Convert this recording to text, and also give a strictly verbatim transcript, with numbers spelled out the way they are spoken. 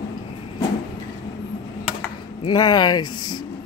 Nice.